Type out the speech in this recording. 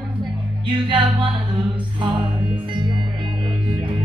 You got one of those hearts.